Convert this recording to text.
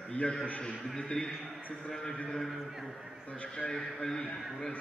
Якушев Дмитрий, Центральный федеральный округ, Ташкаев Али, Уральский.